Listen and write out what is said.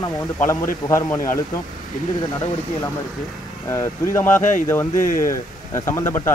நம்ம வந்து பலமுறை புகார் மனு அளித்தும் எந்தவித நடவடிக்கையும் இல்லாமல் இருக்குது. துரிதமாக இதை வந்து சம்பந்தப்பட்ட.